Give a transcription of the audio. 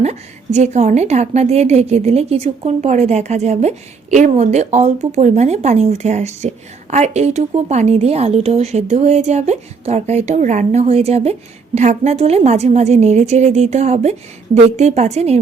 না, যে কারণে ঢাকনা দিয়ে ঢেকে দিলে কিছুক্ষণ পরে দেখা যাবে এর মধ্যে অল্প পরিমাণে পানি উঠে আসছে। আর এইটুকু পানি দিয়ে আলুটাও সেদ্ধ হয়ে যাবে, তরকারিটাও রান্না হয়ে যাবে। ঢাকনা তুলে মাঝে মাঝে নেড়ে চেড়ে দিতে হবে। দেখতেই পাচ্ছেন এর